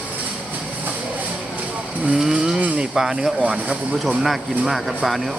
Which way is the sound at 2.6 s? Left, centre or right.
Right.